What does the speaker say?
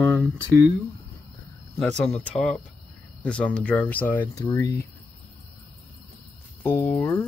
1, 2. That's on the top. This on the driver's side. 3, 4.